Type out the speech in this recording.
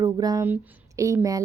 Programme, এই মেলা।